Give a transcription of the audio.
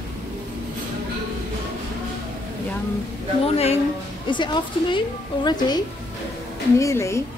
Yum. Morning. Is it afternoon already? Nearly.